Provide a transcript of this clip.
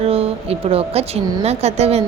ఇప్పుడు ఒక చిన్న కథ.